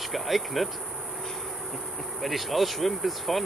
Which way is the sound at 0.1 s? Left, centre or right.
Centre.